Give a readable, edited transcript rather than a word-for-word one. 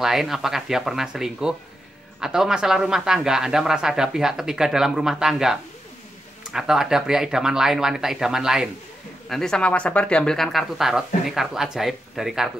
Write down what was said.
Lain, apakah dia pernah selingkuh? Atau masalah rumah tangga, Anda merasa ada pihak ketiga dalam rumah tangga, atau ada pria idaman lain, wanita idaman lain. Nanti sama Pak Sabar diambilkan kartu tarot, ini kartu ajaib dari kartu.